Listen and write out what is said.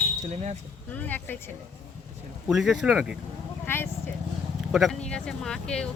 ছেলে মেয়ে আছে? হুম, একটাই ছেলে। পুলিশ এসেছিল নাকি? হ্যাঁ, এসছে। কোথা? নিয়ে গেছে মাকে।